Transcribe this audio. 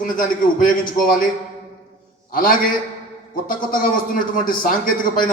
దానికి ఉపయోగించుకోవాలి. అలాగే కొత్త కొత్తగా వస్తున్నటువంటి సాంకేతిక పైన.